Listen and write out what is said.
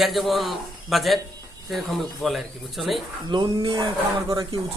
যেমন বাজেট সেরকম বলে আর কি, বুঝছো নাই? লোন নিয়ে খামার করা কি উচিত?